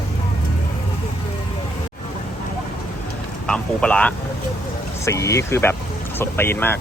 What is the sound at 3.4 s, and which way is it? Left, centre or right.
Speech, centre.